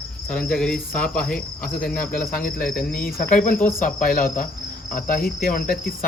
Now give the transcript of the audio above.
सरांच्या घरी साप आहे असं त्यांनी आपल्याला सांगितलं आहे. त्यांनी सकाळी पण तोच साप पाहिला होता. आताही ते म्हणतात की.